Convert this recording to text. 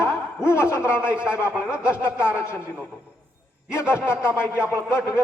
ऊ वसंतराव नाईक साहेब आपणेन 10% आरक्षण दिनो तो। ये 10% माईती आपण कट।